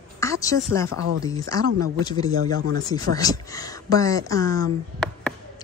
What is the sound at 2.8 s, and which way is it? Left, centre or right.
Speech, centre.